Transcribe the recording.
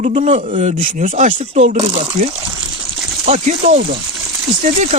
Doldurduğunu düşünüyoruz. Açtık, dolduruyoruz aküyü. Akü doldu. İstediği kadar.